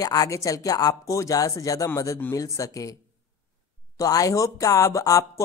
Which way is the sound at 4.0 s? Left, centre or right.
Left.